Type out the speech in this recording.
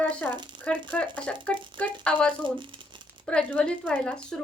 अशा खडखड अशा कटकट आवाज होऊन प्रज्वलित व्हायला सुरुवात.